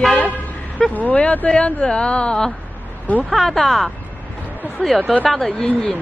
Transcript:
不要这样子啊，不怕的，这是有多大的阴影？